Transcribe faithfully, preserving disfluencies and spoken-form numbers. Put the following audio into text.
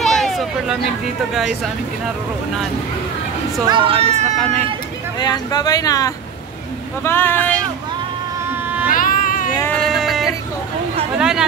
Guys, super lamig dito guys sa aming kinaroroonan. So, alis na kami. Ayan, bye-bye na. Bye-bye! Bye! Yay! Wala na.